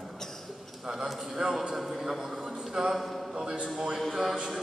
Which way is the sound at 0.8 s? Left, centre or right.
Centre.